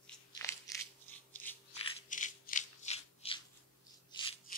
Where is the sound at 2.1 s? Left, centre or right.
Left.